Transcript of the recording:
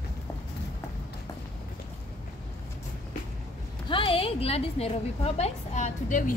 Hi, Gladys, Nairobi Power Bikes. Today we